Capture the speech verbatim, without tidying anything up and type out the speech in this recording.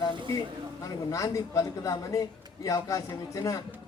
దానికి మనకు నాంది పలుకుదామని ఈ అవకాశం ఇచ్చిన.